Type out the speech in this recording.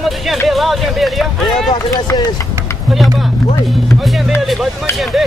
Do djembe lá, o djembe ali, ó. E agora, que vai ser esse? Ô, Jabá. Oi. Olha o djembe ali, bota uma djembe.